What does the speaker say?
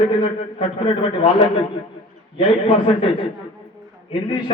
కింద కట్టుకునేటువంటి వాళ్ళకి 8%, 8.